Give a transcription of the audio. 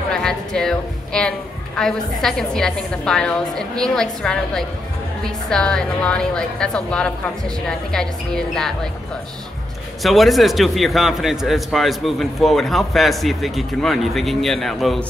What I had to do, and I was the second seed, I think, in the finals, and being like surrounded with like Lisa and Alani, like that's a lot of competition. I think I just needed that like push. So what does this do for your confidence as far as moving forward? How fast do you think you can run? You think you can get in that low